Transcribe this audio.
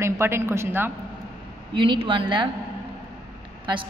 Important question தான். Unit 1ல் first.